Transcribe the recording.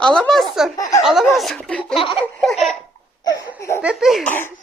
Alamazsın. Alamazsın Pepe. Pepe.